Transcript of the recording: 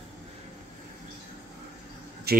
J.